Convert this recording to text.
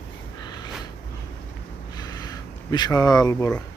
বিশাল বড়।